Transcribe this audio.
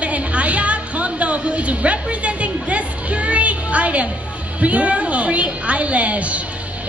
And Aya Kondo, who is representing this great item, Pure Free Eyelash.